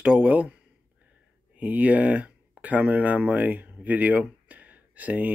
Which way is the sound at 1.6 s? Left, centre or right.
Right.